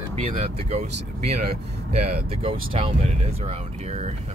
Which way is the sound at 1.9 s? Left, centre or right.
Right.